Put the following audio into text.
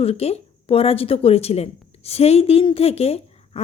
পরাজিত করেছিলেন। সেই দিন থেকে।